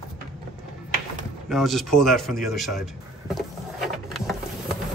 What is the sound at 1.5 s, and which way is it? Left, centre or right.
Speech, centre.